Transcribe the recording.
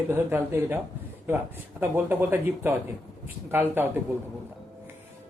तसंच झालं एकदा. तेव्हा आता बोलता बोलता जीभ चावते, गाल चावते बोलता बोलता.